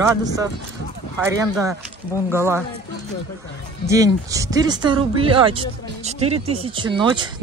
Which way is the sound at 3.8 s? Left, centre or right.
Centre.